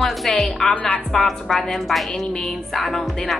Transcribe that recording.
Want to say I'm not sponsored by them by any means. They're not